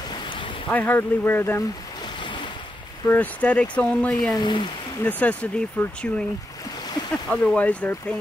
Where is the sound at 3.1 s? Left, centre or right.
Centre.